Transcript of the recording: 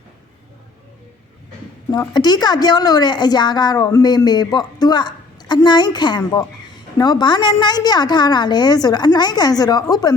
နော်အဓိကပြောလို့တဲ့အရာကတော့မေမေပေါ့။ သူကအနှိုင်းခံပေါ့နော်။ဘာနဲ့နှိုင်းပြထားတာလဲဆိုတော့အနှိုင်းခံဆိုတော့ဥပ